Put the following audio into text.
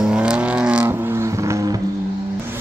(no speech)